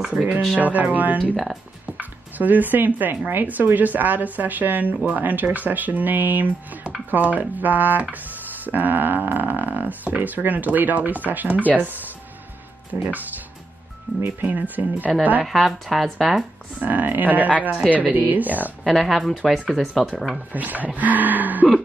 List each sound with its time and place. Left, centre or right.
0.1 s speech: right
15.4 s speech: centre
16.8 s speech: right
18.9 s speech: centre
20.5 s speech: right